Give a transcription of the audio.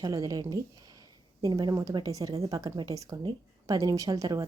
వదిలేయండి. దీనిపైన మూత పెట్టేశారు కదా, పక్కన పెట్టేసుకోండి. 10 నిమిషాల తర్వాత.